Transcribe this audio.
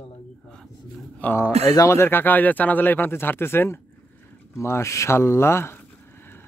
এই যে আমাদের কাকা এই যে চানা জাল এই প্রান্তে ছাড়তেছেন, মাশাল্লাহ।